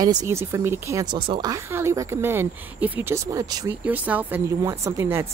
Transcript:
And it's easy for me to cancel. So I highly recommend, if you just want to treat yourself and you want something that's